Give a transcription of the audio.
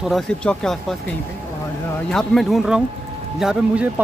थोड़ा शिव चौक के आसपास कहीं पे, और यहाँ पे मैं ढूंढ रहा हूँ जहाँ पे मुझे।